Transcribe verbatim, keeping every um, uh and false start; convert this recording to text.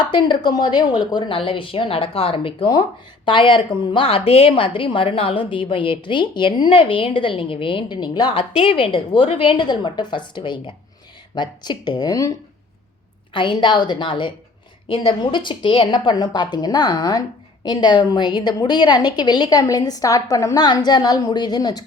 பார்த்துன்னு இருக்கும் போதே உங்களுக்கு ஒரு நல்ல விஷயம் நடக்க ஆரம்பிக்கும். தாயாருக்கு முன்பா அதே மாதிரி மறுநாளும் தீபம் ஏற்றி என்ன வேண்டுதல் நீங்கள் வேண்டுனீங்களோ அதே வேண்டுதல், ஒரு வேண்டுதல் மட்டும் ஃபஸ்ட்டு வைங்க. வச்சுட்டு ஐந்தாவது நாள் இந்த முடிச்சுட்டு என்ன பண்ணணும் பார்த்தீங்கன்னா, இந்த இந்த முடிகிற அன்னைக்கு வெள்ளிக்கிழமையிலேருந்து ஸ்டார்ட் பண்ணோம்னா அஞ்சாறு நாள் முடியுதுன்னு வச்சுக்கோங்க.